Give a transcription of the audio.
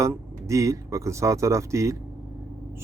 Değil. Bakın sağ taraf değil.